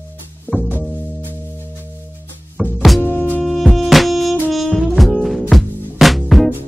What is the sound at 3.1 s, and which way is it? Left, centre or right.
Music, left.